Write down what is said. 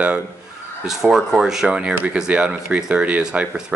Out. There's 4 cores shown here because the Atom 330 is hyperthreaded.